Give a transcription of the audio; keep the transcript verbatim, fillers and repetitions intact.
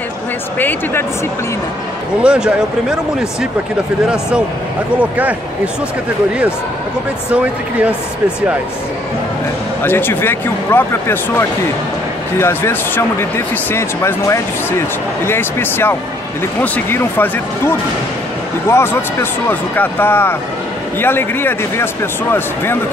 Do respeito e da disciplina. Rolândia é o primeiro município aqui da federação a colocar em suas categorias a competição entre crianças especiais. A gente vê que o própria pessoa aqui, que às vezes chamam de deficiente, mas não é deficiente, ele é especial. Eles conseguiram fazer tudo igual às outras pessoas, o catar. E a alegria de ver as pessoas vendo.